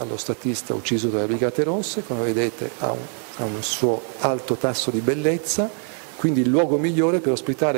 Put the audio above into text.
Allo statista ucciso dalle Brigate Rosse, come vedete ha un suo alto tasso di bellezza, quindi il luogo migliore per ospitare.